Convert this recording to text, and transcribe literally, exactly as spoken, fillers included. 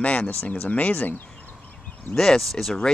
Man, this thing is amazing. This is a